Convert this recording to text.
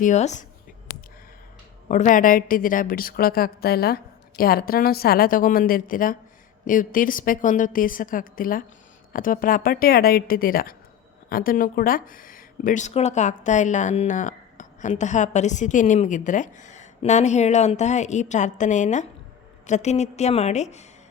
Viewers, ಒಡವೆ ಅಡ ಇಟ್ಟಿದ್ದೀರಾ, ಬಿಡಿಸ್ಕೊಳಕ್ಕಾಗ್ತಾಯಿಲ್ಲ, ಯಾರ ಹತ್ರನೂ ಸಾಲ ತೊಗೊಂಬಂದಿರ್ತೀರ, ನೀವು ತೀರಿಸ್ಬೇಕು ಅಂದರೂ ತೀರ್ಸೋಕ್ಕಾಗ್ತಿಲ್ಲ, ಅಥವಾ ಪ್ರಾಪರ್ಟಿ ಅಡ ಇಟ್ಟಿದ್ದೀರಾ, ಅದನ್ನು ಕೂಡ ಬಿಡಿಸ್ಕೊಳಕ್ಕಾಗ್ತಾಯಿಲ್ಲ ಅನ್ನೋ ಅಂತಹ ಪರಿಸ್ಥಿತಿ ನಿಮಗಿದ್ದರೆ ನಾನು ಹೇಳೋ ಅಂತಹ ಈ ಪ್ರಾರ್ಥನೆಯನ್ನು ಪ್ರತಿನಿತ್ಯ ಮಾಡಿ.